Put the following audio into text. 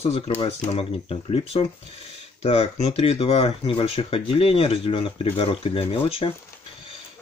Закрывается на магнитную клипсу. Так, внутри два небольших отделения, разделенных перегородкой для мелочи.